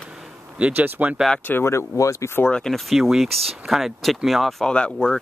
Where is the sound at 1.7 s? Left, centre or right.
Left.